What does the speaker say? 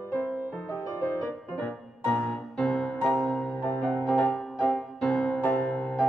(no speech)